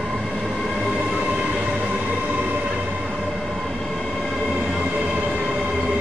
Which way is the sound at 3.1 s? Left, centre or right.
Centre.